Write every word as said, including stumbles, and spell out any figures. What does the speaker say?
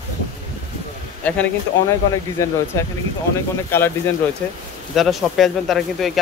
এখানে কিন্তু অনেক অনেক ডিজাইন রয়েছে, এখানে কিন্তু অনেক অনেক কালার ডিজাইন রয়েছে। যারা শপে আসবেন তারা কিন্তু এই।